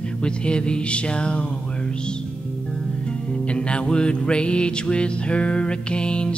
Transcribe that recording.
with heavy showers, and I would rage with hurricanes.